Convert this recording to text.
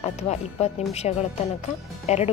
ಅಥವಾ 20 ನಿಮಿಷಗಳ ತನಕ ಎರಡು.